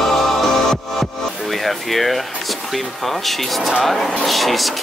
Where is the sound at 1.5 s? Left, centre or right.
Centre.